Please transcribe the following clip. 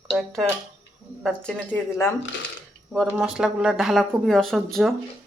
কয়েকটা দারচিনি দিয়ে দিলাম। গরম মশলাগুলো ঢালা খুবই অসহ্য।